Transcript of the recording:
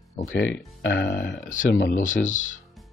Okay, thermal losses.